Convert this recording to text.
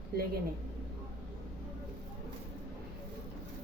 Legene.